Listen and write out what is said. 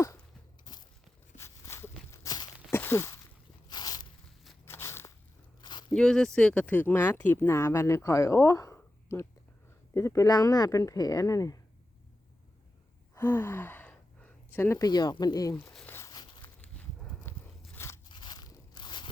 อยู่ซื่อๆก็ถืกหมาถีบหน้าบัดนี้ข่อย โอ้ เดี๋ยวจะไปล้างหน้าเป็นแผลนะเนี่ย ฉันน่ะไปหยอกมันเอง